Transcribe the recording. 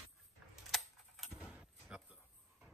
やった。